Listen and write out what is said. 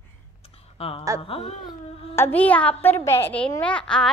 अभी यहाँ पर बहरीन में।